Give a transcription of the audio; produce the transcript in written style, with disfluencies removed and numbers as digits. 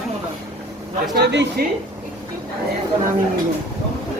দিছি। এখন আমি নিব।